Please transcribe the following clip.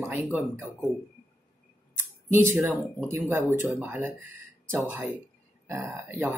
碼應該唔夠高。呢次咧，我點解會再買咧？就係又係。